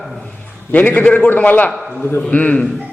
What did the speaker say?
వెనక్కి తిరగకూడదు మళ్ళా.